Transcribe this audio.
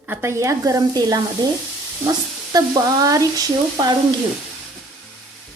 आता या गरम तेलामध्ये मस्त बारीक शेव पाडून घेऊ.